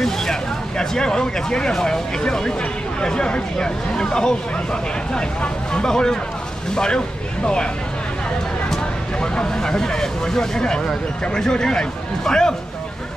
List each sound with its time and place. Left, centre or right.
0.0 s speech: centre
9.2 s speech: left